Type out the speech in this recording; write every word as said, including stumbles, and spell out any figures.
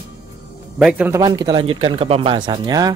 Baik teman-teman, kita lanjutkan ke pembahasannya.